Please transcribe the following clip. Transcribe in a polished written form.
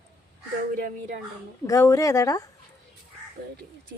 ഗൗരമി രണ്ടെണ്ണം. ഗൗര ഏതാടാ?